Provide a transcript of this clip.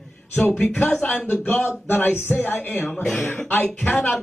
So because I'm the God that I say I am, I cannot.